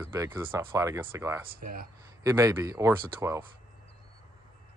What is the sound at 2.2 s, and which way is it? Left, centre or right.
Speech, centre.